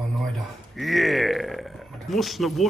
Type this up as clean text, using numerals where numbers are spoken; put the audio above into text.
Noida. Yeah.